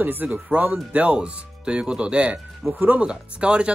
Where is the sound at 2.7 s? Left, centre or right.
Right.